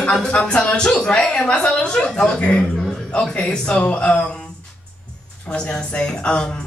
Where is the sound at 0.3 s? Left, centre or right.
Left.